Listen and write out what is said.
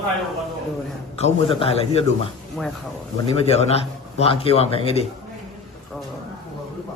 ดูนะครับ เขามวยสไตล์อะไรที่จะดูมา มวยเข่า วันนี้มาเจอเขานะ วางเกมวางแผนไงดี ก็